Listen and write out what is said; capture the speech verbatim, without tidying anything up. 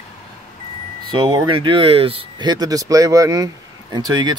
So what we're gonna do is hit the display button until you get